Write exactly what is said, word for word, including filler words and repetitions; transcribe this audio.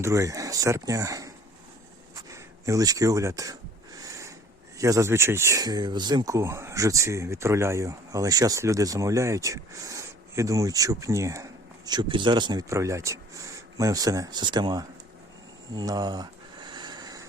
Друге серпня. Невеличкий огляд. Я зазвичай е, взимку живці відправляю, але зараз люди замовляють. Я думаю, чоб ні, чоб і зараз не відправлять. У мене все система на.